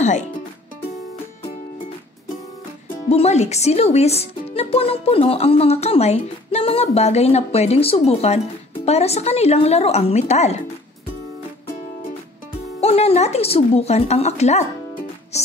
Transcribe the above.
Bumalik si Luis na punong-puno ang mga kamay ng mga bagay na pwedeng subukan para sa kanilang laruang metal. Una nating subukan ang aklat.